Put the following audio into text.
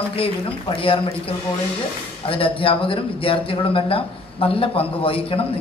കോൺക്ലേവിലും Pariyaram medical college അതിന്റെ അധ്യാപകരും വിദ്യാർത്ഥികളുമെല്ലാം നല്ല പങ്ക് വഹിക്കണം.